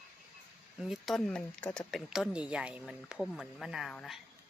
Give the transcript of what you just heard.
นี่ต้นมันก็จะเป็นต้นใหญ่ๆเหมือนพุ่มเหมือนมะนาวนะ